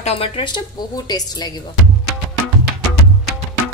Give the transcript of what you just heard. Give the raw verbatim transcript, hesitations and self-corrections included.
Tomato ରାଇସ୍ଟା ବହୁତ test ଲାଗିବ।